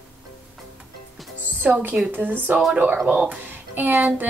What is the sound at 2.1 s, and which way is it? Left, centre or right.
Speech, right.